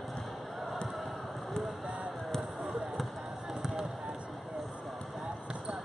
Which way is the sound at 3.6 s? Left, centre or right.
Centre.